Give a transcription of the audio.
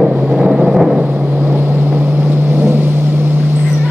(no speech)